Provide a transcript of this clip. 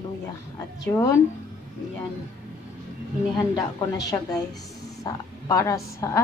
Luya. At yun, ayan. Inihanda ko na siya guys para sa